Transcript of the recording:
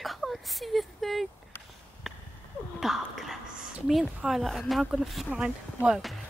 Can't see a thing. Darkness. Me and Isla are now going to find, whoa,